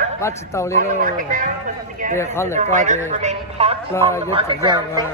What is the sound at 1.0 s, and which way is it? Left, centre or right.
Speech, right.